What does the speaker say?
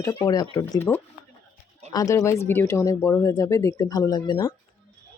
পরে আপলোড দিব, আদারওয়াইজ ভিডিওটা অনেক বড় হয়ে যাবে, দেখতে ভালো লাগবে না।